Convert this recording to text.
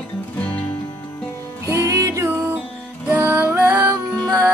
Hidup dalam.